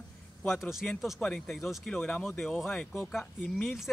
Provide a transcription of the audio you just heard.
442 kilogramos de hoja de coca y